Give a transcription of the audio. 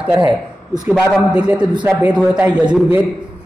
है। उसके बाद हम देख लेते हैं दूसरा वेद होता है यजुर्वेद।